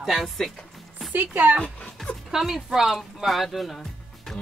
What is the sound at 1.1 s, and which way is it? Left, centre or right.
Speech, right.